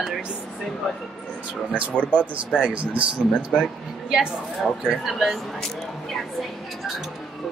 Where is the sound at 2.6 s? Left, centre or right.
Right.